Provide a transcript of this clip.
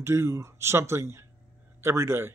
Do something every day.